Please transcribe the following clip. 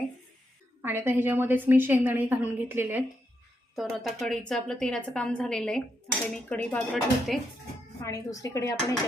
आणि आता ह्याच्यामध्येच मी शेंगदाणे घालून घेतलेले आहेत. तर आता कढीचं आपलं तेलाचं काम झालेलं आहे. आता मी कढी बाजूला ठेवते आणि दुसरी कढी आपण ह्याच्यात.